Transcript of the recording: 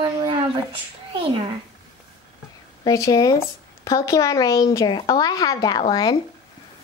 We have a trainer, which is Pokemon Ranger. Oh, I have that one.